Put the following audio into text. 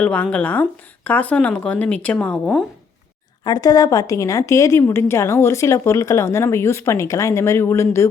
வாங்கலாம். காசும் நமக்கு வந்து மிச்சமாகும். அடுத்ததாக பார்த்தீங்கன்னா தேதி முடிஞ்சாலும் ஒரு சில பொருட்களை வந்து நம்ம யூஸ் பண்ணிக்கலாம். இந்த மாதிரி உளுந்து,